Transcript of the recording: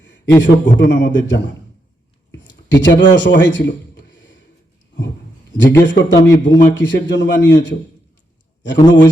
এইসব ঘটনা আমাদের জানা। টিচাররা অসহায় ছিল। জিজ্ঞেস করতাম, এই বোমা কিসের জন্য বানিয়েছো? এখনও।